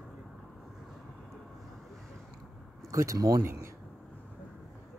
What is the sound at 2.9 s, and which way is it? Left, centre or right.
Speech, right.